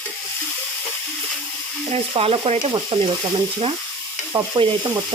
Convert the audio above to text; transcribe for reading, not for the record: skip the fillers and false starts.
Friends, పాలకూర అయితే మొత్తం ఇట్లా మంచిగా పప్పు ఇదైతే మొత్తం.